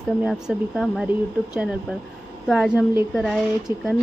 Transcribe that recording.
Welcome है आप सभी का हमारे यूट्यूब चैनल पर। तो आज हम लेकर आए हैं चिकन।